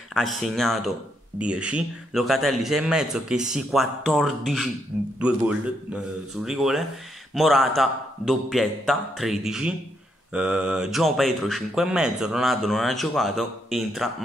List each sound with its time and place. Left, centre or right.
0.1 s speech: centre
6.4 s speech: centre